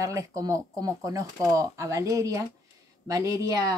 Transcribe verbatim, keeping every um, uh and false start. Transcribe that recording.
Cómo, cómo conozco a Valeria. Valeria.